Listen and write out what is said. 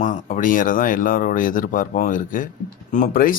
அப்படிங்கிறதான் எல்லாரோட எதிர்பார்ப்பாகவும் இருக்குது. நம்ம ப்ரைஸ்.